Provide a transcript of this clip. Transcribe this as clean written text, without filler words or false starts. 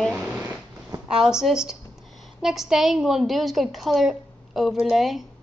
Alcryst. Next thing you want to do is go to color overlay.